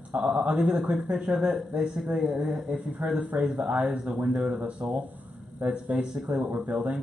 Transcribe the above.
I'll give you the quick pitch of it. Basically, if you've heard the phrase, the eye is the window to the soul, that's basically what we're building.